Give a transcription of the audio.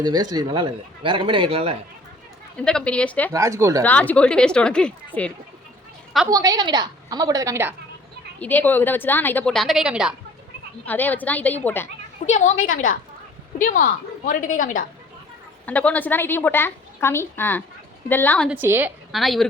இது வேஸ்ட், நல்லா இல்லை. இது வேற கம்பெனி வாங்கிக்கலாம்ல. எந்த company waste? Raj gold. Raj gold waste உனக்கு. சரி அப்போ உன் கையை காமிடா. அம்மா போட்டதை காமிடா. இதே இதை வச்சு தான் நான் இதை போட்டேன். அந்த கை காமிடா. அதே வச்சு தான் இதையும் போட்டேன். குட்டியம்மா, உன் கை காமிடா. குட்டியம்மா, உன் ரெண்டு கை காமிடா. அந்த கோன் வச்சு தானே இதையும் போட்டேன். காமி. ஆ, இதெல்லாம் வந்துச்சு. ஆனால் இவர்.